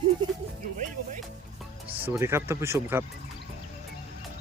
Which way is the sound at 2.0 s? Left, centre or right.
Centre.